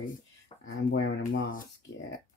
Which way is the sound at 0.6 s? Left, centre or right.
Left.